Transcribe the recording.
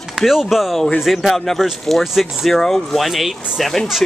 Bilbo. His impound number is 4601872.